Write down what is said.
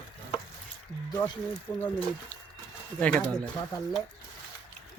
10 minute 15 minute রেখে তাহলে। তাহলে।